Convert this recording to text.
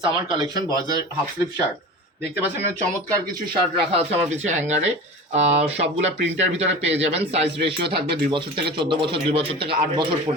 Summer collection, বয়েজের half sleeve shirt দেখতে পাচ্ছেন। এখানে চমৎকার কিছু শার্ট রাখা আছে আমার পিছনে হ্যাঙ্গারে। সবগুলা প্রিন্টের ভিতরে পেয়ে যাবেন। সাইজ রেশিও থাকবে 2 বছর থেকে 14 বছর, 2 বছর থেকে 8 বছর পর্যন্ত।